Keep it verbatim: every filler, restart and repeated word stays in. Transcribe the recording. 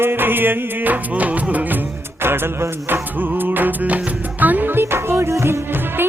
எங்கே போகும்? கடல் வந்து கூடுது. அந்திப் பொழுதில்.